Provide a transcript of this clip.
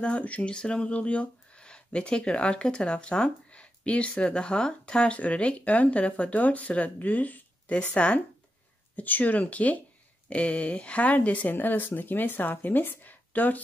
Daha üçüncü sıramız oluyor ve tekrar arka taraftan bir sıra daha ters örerek ön tarafa 4 sıra düz desen açıyorum ki her desenin arasındaki mesafemiz 4.